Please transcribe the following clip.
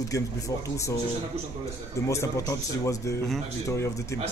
Good games before too, so the most important was the victory of the team.